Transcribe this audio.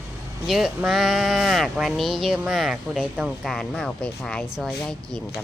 เยอะมาก วันนี้เยอะมาก ผู้ใดต้องการมาเอาไปขายซอยยายกินก็